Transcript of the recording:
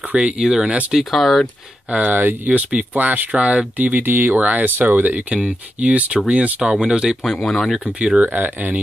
Create either an SD card, USB flash drive, DVD, or ISO that you can use to reinstall Windows 8.1 on your computer at any